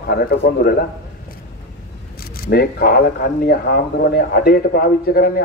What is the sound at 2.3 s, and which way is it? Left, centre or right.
Speech, left.